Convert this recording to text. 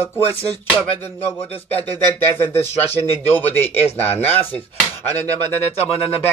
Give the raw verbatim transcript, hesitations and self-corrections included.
Questions, trying to know what the specter that that's and destruction and nobody is not nonsense. I never done it someone in the back.